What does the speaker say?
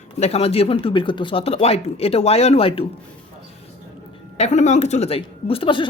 দেখো, আমার 0.2 বের করতে পারছি, অর্থাৎ Y2, এটা Y1 Y2। এখন আমি অঙ্কে চলে যাই, বুঝতে পারছো?